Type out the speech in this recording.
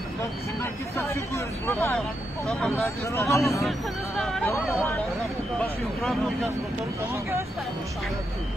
Bak bizim merkez taksiye koyuyoruz. Tamam. Tamam, merkez Sırtınızda ağrı var mı? Bak şimdi durağa koyacağız motoru, tamam mı? Göğüs tarafı.